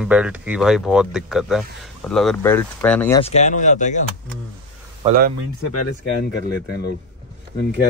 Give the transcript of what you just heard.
Belt की भाई बहुत दिक्कत है, मतलब अगर बेल्ट पहन, यहाँ स्कैन हो जाता है क्या? मतलब मिनट से पहले स्कैन कर लेते हैं लोग। इनके।